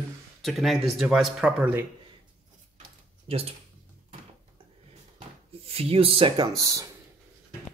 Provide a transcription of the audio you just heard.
To connect this device properly. Just few seconds.